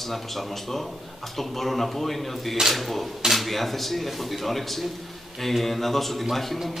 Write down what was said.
Να προσαρμοστώ. Αυτό που μπορώ να πω είναι ότι έχω την διάθεση, έχω την όρεξη να δώσω τη μάχη μου.